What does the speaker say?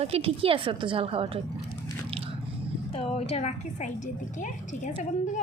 কি ঠিকই আছে তো ঝাল খাওয়াটা। তো এটা রাখি সাইডের দিকে, ঠিক আছে বন্ধু।